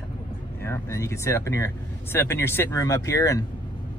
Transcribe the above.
Yeah, and you can sit up in your sitting room up here and